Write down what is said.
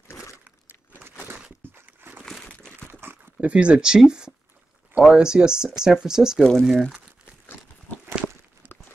If he's a Chief or is he a San Francisco in here?